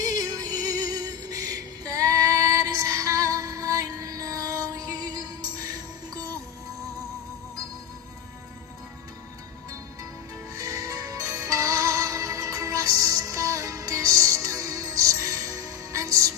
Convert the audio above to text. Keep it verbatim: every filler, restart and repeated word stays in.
You. That is how I know you go on. Far across the distance and.